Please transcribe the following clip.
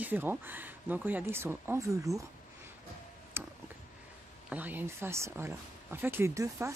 Différents. Donc regardez, ils sont en velours. Alors il y a une face, voilà. En fait, les deux faces.